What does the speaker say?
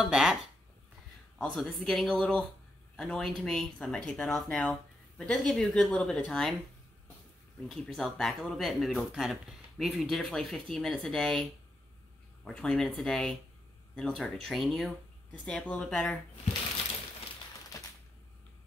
That. Also, this is getting a little annoying to me, so I might take that off now. But it does give you a good little bit of time. You can keep yourself back a little bit. Maybe it'll kind of, maybe if you did it for like 15 minutes a day or 20 minutes a day, then it'll start to train you to stay up a little bit better.